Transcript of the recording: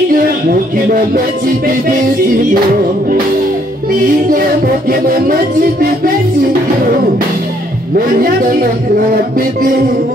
Moke mama ti bébé tibio. Linga moke mama ti bébé tibio. Molita na bébé.